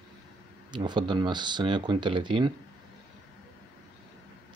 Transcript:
يفضل مقاس الصينية يكون 30.